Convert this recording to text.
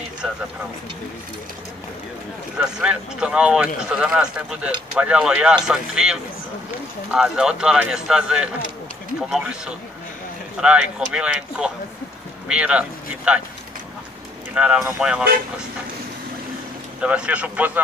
Zapravo. Za sve što danas ne bude valjalo, ja sam kriv, a za otvaranje staze pomogli su Rajko, Milenko, Mira i Tanja. I naravno moja malenkost. Da vas još upoznam.